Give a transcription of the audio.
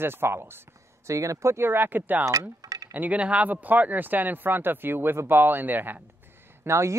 As follows. So you're going to put your racket down and you're going to have a partner stand in front of you with a ball in their hand. Now you